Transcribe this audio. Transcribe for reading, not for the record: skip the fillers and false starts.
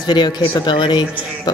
Video capability, but